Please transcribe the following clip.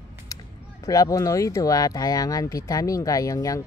플라보노이드와 다양한 비타민과 영양.